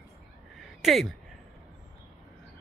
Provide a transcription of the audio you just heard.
Keen.